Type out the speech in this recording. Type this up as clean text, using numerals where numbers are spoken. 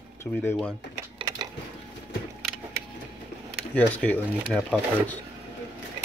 To be day one. Yes, Caitlin, you can have Pop-Tarts.